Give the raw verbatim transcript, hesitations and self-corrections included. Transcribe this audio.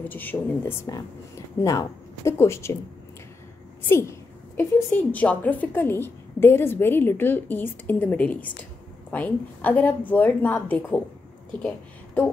Which is shown in this map. Now the question, see, if you see geographically, there is very little east in the Middle East. Fine. अगर आप world map देखो, ठीक है, तो।